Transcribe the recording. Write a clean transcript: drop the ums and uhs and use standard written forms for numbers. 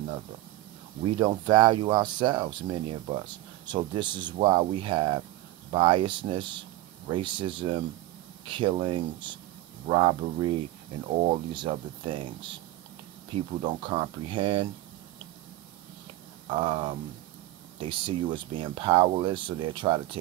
Another. We don't value ourselves, many of us. So this is why we have biasness, racism, killings, robbery, and all these other things. People don't comprehend. They see you as being powerless, so they try to take